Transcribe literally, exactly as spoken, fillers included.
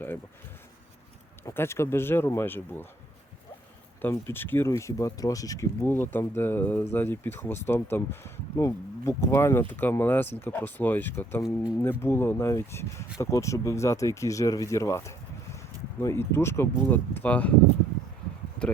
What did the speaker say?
Качка без жиру майже була. Там під шкірою хіба трошечки було, там де е, ззаді під хвостом, там, ну, буквально така малесенька прослоєчка. Там не було навіть так от, щоб взяти якийсь жир відірвати. Ну і тушка була два.